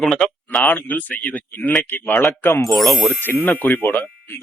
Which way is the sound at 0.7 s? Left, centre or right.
Left.